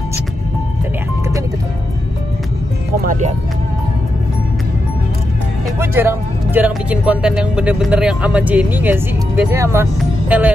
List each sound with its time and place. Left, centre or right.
3.0 s music: right
5.8 s speech: centre